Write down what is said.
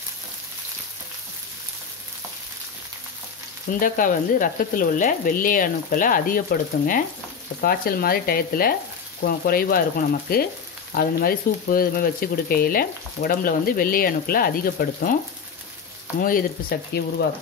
சுண்டைக்காய் வந்து ரத்தத்தில் உள்ள வெள்ளை அணுக்களை அதிகப்படுத்துங்க. இப்போ காய்ச்சல் மாதிரி டயத்தில் குறைவாக இருக்கும் நமக்கு. அது இந்த மாதிரி சூப்பு இது மாதிரி வச்சு கொடுக்கையில் உடம்புல வந்து வெள்ளை அணுக்களை அதிகப்படுத்தும், நோய் எதிர்ப்பு சக்தியை உருவாக்கும்.